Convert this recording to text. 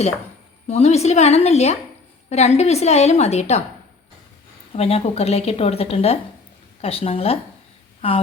3 whistle വേണമെന്നില്ല, 2 വിസിലായാലും മതി കേട്ടോ. അപ്പോൾ ഞാൻ കുക്കറിലേക്ക് ഇട്ട് കൊടുത്തിട്ടുണ്ട് കഷ്ണങ്ങൾ.